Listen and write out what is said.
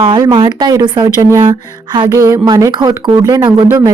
ಕಾಲ್ ಮಾಡ್ತಾ ಇರು ಸೌಜನ್ಯ. ಹಾಗೆ ಮನೆಗೆ ಹೋದ ಕೂಡಲೇ ನಂಗೊಂದು.